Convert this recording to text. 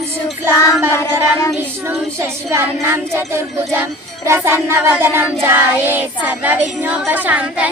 శుక్లాంబరధరం విష్ణుం శశివర్ణం చతుర్భుజం ప్రసన్నవదనం జాయే సర్వవిఘ్నోపశాంతయే.